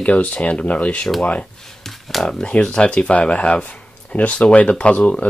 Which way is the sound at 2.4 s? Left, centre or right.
Left.